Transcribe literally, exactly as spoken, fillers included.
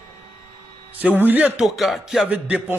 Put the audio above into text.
C'est Willy Etoka qui avait dépensé.